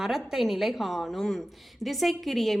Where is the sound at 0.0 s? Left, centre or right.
Centre.